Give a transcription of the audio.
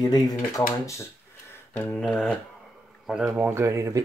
You leave in the comments, and I don't mind going in a bit.